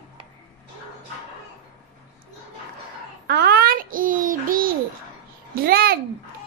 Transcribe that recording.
R-E-D, red.